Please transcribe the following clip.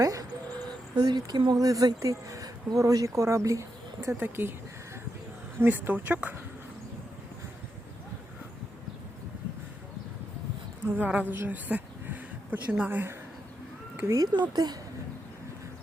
Звідки могли зайти ворожі кораблі. Це такий місточок. Зараз вже все починає квітнути.